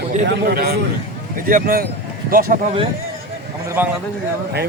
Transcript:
এই যে আপনার 10 হাত হবে আমাদের বাংলাদেশ।